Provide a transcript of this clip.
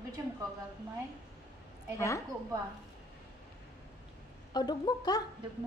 Medyo mo gagmay. Ay, Ha? Dagko ba? O, dugmok ka. Dugmok.